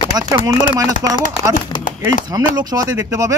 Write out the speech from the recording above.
5টা মণ্ডলে মাইনাস করাবো। আর এই সামনের লোকসভাতে দেখতে পাবেন।